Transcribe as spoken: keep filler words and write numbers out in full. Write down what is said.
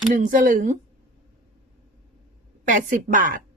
หนึ่งสลึง แปดสิบบาท